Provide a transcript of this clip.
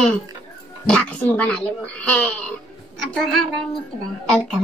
ढाक से मुंह बना लेबो। हैं। अब तोहार बड़ा निक बा। अब।